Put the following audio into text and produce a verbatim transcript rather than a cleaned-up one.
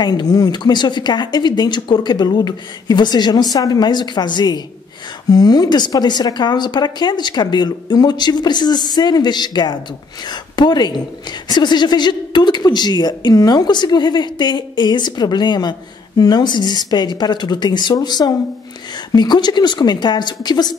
Caindo muito, começou a ficar evidente o couro cabeludo e você já não sabe mais o que fazer? Muitas podem ser a causa para a queda de cabelo e o motivo precisa ser investigado. Porém, se você já fez de tudo que podia e não conseguiu reverter esse problema, não se desespere, para tudo tem solução. Me conte aqui nos comentários o que você